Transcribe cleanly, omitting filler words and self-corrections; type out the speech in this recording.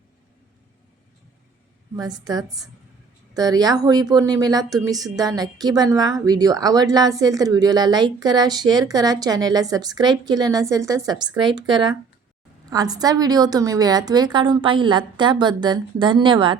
मस्तच. तर या होळी पौर्णिमेला तुम्हीसुद्धा नक्की बनवा. व्हिडिओ आवडला असेल तर व्हिडिओला लाईक करा, शेअर करा. चॅनलला सबस्क्राईब केलं नसेल तर सबस्क्राईब करा. आजचा व्हिडिओ तुम्ही वेळात वेळ काढून पाहिलात त्याबद्दल धन्यवाद.